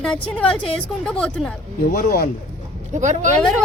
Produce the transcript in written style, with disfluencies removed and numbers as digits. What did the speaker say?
నచ్చింది వాళ్ళు చేసుకుంటూ పోతున్నారు. ఎవరు వాళ్ళు? ఎవరు? ఎవరు?